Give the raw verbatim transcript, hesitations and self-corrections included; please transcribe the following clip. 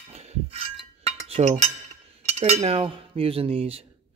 So right now I'm using these.